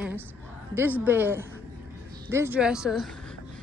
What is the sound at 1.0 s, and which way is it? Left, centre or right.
Speech, centre.